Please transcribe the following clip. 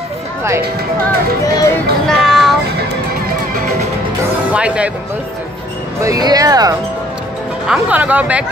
To play. Now. Like Dave and Buster's. But yeah, I'm gonna go back.